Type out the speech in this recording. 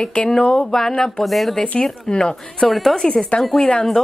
Que no van a poder decir no, sobre todo si se están cuidando.